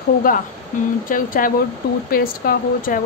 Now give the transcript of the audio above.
होगा, चाहे वो टूथपेस्ट का हो, चाहे।